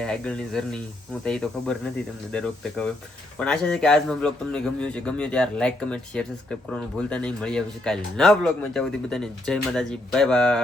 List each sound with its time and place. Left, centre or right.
0.0 s speech: centre